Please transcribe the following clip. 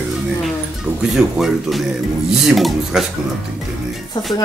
けどね、60を超えるとね、もう維持も難しくなってきてね。さすが。